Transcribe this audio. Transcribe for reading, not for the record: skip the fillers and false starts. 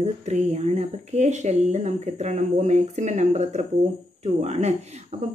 3 ആണ്. അപ്പോൾ കെ ഷെല്ലിൽ നമുക്ക് എത്ര എണ്ണം പോകും? മാക്സിമം നമ്പർ എത്ര പോവും? 2 ആണ്. അപ്പം.